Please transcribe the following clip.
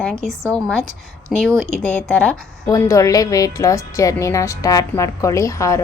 Thank you so much. ನೀವು ಇದೇ ಥರ ಒಂದೊಳ್ಳೆ ವೆಯ್ಟ್ ಲಾಸ್ ಜರ್ನಿನ ಸ್ಟಾರ್ಟ್ ಮಾಡ್ಕೊಳ್ಳಿ.